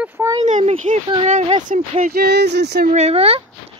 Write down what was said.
Find them and keep around. Has some pigeons and some river.